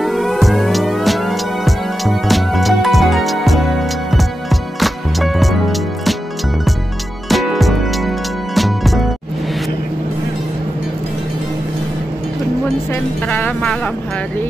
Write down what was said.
Tuen Mun Sentral malam hari.